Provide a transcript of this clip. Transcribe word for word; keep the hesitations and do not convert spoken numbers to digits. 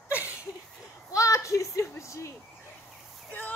Walk, you stupid sheep. Go.